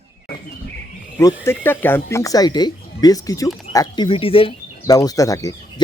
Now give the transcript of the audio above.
প্রত্যেকটা ক্যাম্পিং সাইটে বেশ কিছু অ্যাক্টিভিটিসের ব্যবস্থা থাকে।